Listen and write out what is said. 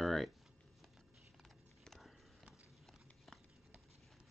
All right.